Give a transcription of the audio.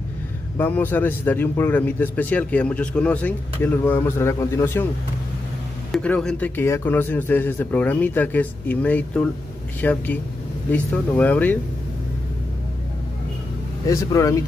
Vamos a necesitar de un programita especial que ya muchos conocen, que les voy a mostrar a continuación. Yo creo, gente, que ya conocen ustedes este programita que es Image Tool Hapki. Listo, lo voy a abrir. Ese programita.